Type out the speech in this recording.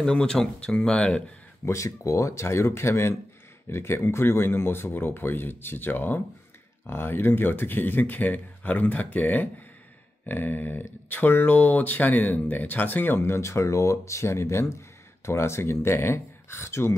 너무 정말 멋있고, 자, 이렇게 하면 이렇게 웅크리고 있는 모습으로 보이지죠. 아, 이런 게 어떻게 이렇게 아름답게 철로 치환이 됐는데, 자성이 없는 철로 치환이 된 도라석인데 아주.